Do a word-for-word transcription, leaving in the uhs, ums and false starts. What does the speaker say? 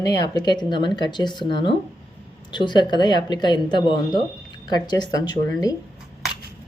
యాప్లికాయ తిందామని కట్ చేస్తున్నాను. చూసారు కదా యాప్లికాయ ఎంత బాగుందో. కట్ చేస్తాను చూడండి.